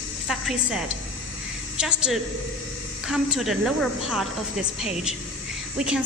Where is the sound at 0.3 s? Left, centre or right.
Centre.